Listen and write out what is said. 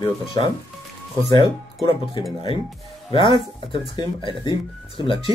להיות עשן, חוזר, כולם פותחים עיניים, ואז אתם צריכים, הילדים צריכים להקשיב.